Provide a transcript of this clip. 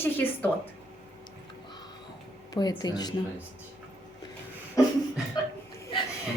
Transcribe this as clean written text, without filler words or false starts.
Істот. Поетично. Це жесть.